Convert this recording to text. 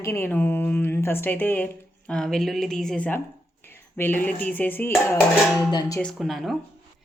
నేను ఫస్ట్ అయితే వెల్లుల్లి తీసేసా. వెల్లుల్లి తీసేసి దంచేసుకున్నాను.